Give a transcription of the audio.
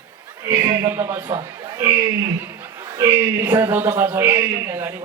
तिसरा, चौथा, पाचवा. तिसरा, चौथा, पाचवा. गाडी.